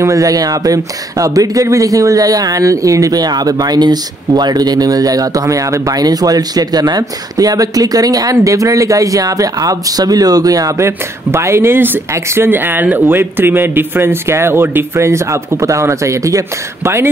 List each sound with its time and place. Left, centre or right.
0.0 s speech: right
10.9 s a man's voice: right